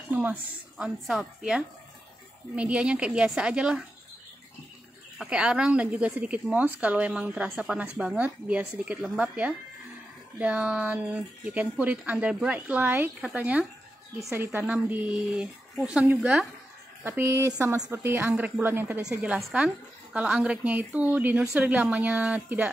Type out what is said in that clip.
Moss on top ya. Medianya kayak biasa aja lah, pakai arang dan juga sedikit moss kalau emang terasa panas banget, biar sedikit lembab ya. Dan you can put it under bright light katanya, bisa ditanam di full sun juga, tapi sama seperti anggrek bulan yang tadi saya jelaskan, kalau anggreknya itu di nursery lamanya tidak.